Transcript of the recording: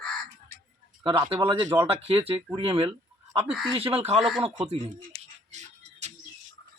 কারণ রাতেরবেলা যে জলটা খেয়েছে 20 ml, আপনি 30 ml খাওয়ালেও কোনো ক্ষতি নেই।